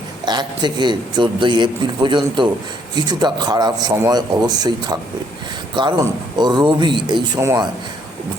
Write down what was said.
1 থেকে 14ই এপ্রিল পর্যন্ত কিছুটা খারাপ সময় অবশ্যই থাকবে, কারণ রবি এই সময়।